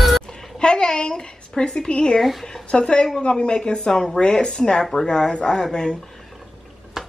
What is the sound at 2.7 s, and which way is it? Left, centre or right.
Speech, left.